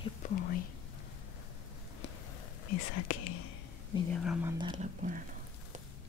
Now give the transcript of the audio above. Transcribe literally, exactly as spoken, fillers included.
E poi mi sa che vi dovrò mandare la buonanotte.